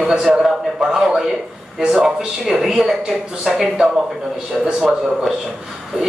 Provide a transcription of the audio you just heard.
You can say, अगर आपने पढ़ा होगा ये is officially re-elected to second term of Indonesia. This was your question. तो